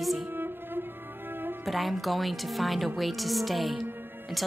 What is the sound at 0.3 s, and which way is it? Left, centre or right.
Music, right.